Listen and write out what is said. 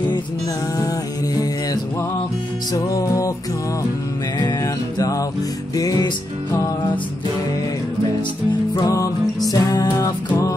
Night is warm, so come and all these hearts they rest from self.